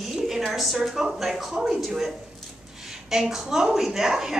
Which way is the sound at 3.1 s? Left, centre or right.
Centre.